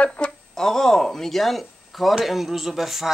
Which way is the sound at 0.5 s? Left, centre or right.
Centre.